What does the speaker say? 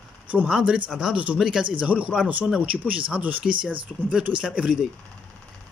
From hundreds and hundreds of miracles in the Holy Quran and Sunnah, which pushes hundreds of Christians to convert to Islam every day.